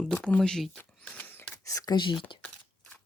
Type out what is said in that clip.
Допоможіть. Скажіть.